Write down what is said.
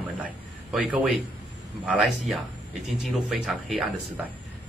们来。所以各位，马来西亚已经进入非常黑暗的时代。